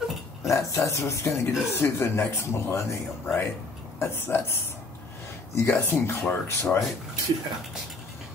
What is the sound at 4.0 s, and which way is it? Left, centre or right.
Speech, left.